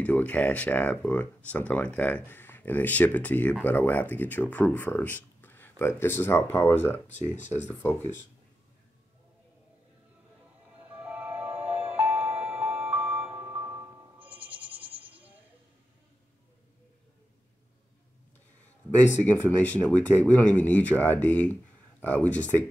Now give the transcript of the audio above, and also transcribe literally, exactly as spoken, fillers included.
Do a Cash App or something like that, and then ship it to you. But I will have to get you approved first. But this is how it powers up. See, it says the Focus. Basic information that we take. We don't even need your I D. Uh, we just take